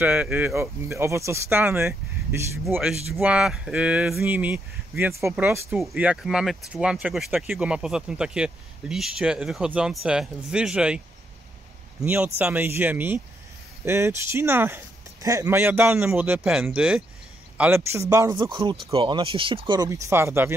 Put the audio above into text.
Owocostany, źdźbła z nimi, więc po prostu jak mamy łan czegoś takiego, ma poza tym takie liście wychodzące wyżej, nie od samej ziemi, trzcina ma jadalne młode pędy, ale przez bardzo krótko, ona się szybko robi twarda.